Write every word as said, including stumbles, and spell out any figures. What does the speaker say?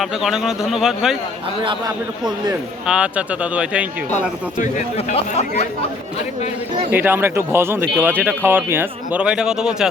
আপনাকে অনেক অনেক ধন্যবাদ ভাই। আপনি আপনি আপনি একটু ফোন নেন। আচ্ছা আচ্ছা দাদু ভাই, thank you. এটা আমরা একটু ভজন দেখতে পাচ্ছি, এটা খাওয়ার পেঁয়াজ। বড় ভাইটা কত বলছে?